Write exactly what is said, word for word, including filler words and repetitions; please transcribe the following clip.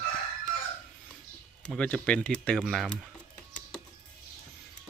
มันก็จะเป็นที่เติมน้ำ